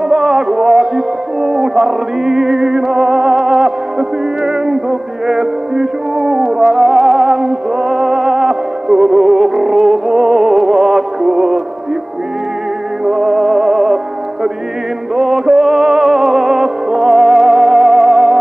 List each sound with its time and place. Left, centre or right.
0.1 s music: centre
13.0 s music: centre
15.1 s music: centre